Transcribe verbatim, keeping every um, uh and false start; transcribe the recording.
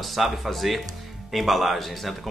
Sabe fazer embalagens, né?